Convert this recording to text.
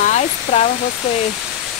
Mas para você